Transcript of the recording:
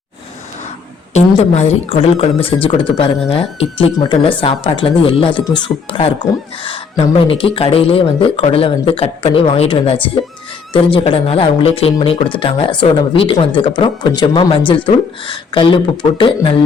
இந்த மாதிரி குடல் குழம்பு செஞ்சு கொடுத்து பாருங்கங்க. இட்லிக்கு மட்டும் இல்லை, சாப்பாட்டுலேருந்து எல்லாத்துக்குமே சூப்பராக இருக்கும். நம்ம இன்றைக்கி கடையிலே வந்து குடலை வந்து கட் பண்ணி வாங்கிட்டு வந்தாச்சு. தெரிஞ்ச கடைனால அவங்களே க்ளீன் பண்ணி கொடுத்துட்டாங்க. ஸோ நம்ம வீட்டுக்கு வந்ததுக்கப்புறம் கொஞ்சமாக மஞ்சள் தூள், கல் உப்பு போட்டு நல்லா.